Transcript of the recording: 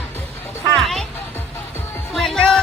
ค่ะ เหมือนเดิม